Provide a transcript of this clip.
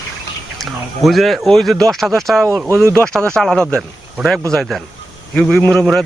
ওই যে 10টা 10টা, ওই 10টা 10টা আলাদা দেন, ওটা এক বোঝাই দেন। মুড়ে মুড়ে।